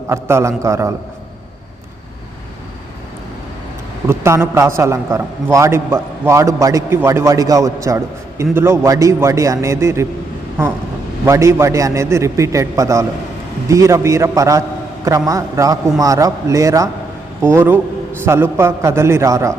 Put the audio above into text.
అర్థాలంకారాలు. వృత్తానుప్రాసాలంకారం. వాడు బడికి వడివడిగా వచ్చాడు. ఇందులో వడి వడి అనేది వడి వడి అనేది రిపీటెడ్ పదాలు. ధీర వీర పరాక్రమ రాకుమార లేరా పోరు సలుప కదలిరారా.